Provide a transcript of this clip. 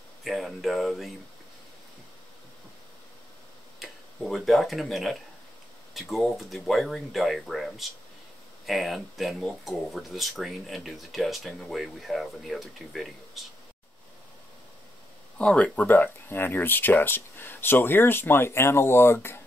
And we'll be back in a minute to go over the wiring diagrams, and then we'll go over to the screen and do the testing the way we have in the other two videos. Alright, we're back, and here's the chassis. So here's my analog